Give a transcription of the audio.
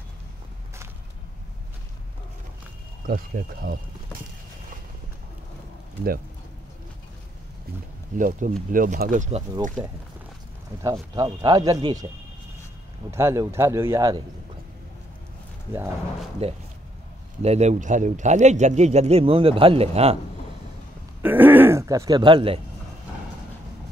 कस के खाओ। लो लो तुम लो, भागो, इसको हम रोके हैं। उठा उठा उठा जल्दी से, उठा ले उठा ले, ये आ रही देखो, ये आ रही, ले ले ले, उठा ले उठा ले, जल्दी जल्दी मुंह में भर ले। हाँ कस के भर ले।